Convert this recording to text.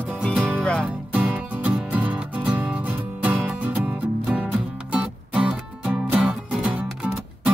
To be right.